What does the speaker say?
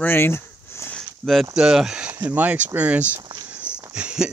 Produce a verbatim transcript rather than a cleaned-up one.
Rain that, uh, in my experience,